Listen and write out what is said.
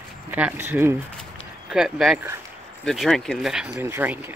Got to cut back the drinking that I've been drinking.